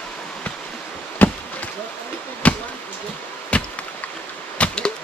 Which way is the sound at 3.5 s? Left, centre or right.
Left.